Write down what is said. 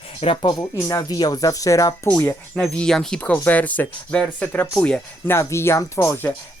Rapował i nawijał, zawsze rapuję. Nawijam hip-hop werset, werset rapuję. Nawijam, tworzę.